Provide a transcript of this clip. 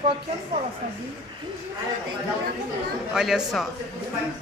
Olha só.